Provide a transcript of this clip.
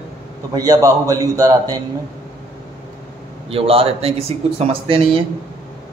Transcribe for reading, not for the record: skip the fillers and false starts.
तो भैया बाहुबली उतर आते हैं इनमें, ये उड़ा देते हैं, किसी कुछ समझते नहीं है।